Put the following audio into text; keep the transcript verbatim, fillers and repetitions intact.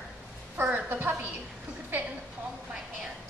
For the puppy who could fit in the palm of my hand.